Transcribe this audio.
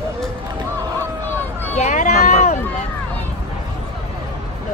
Get him!